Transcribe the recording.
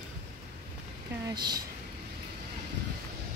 Gosh.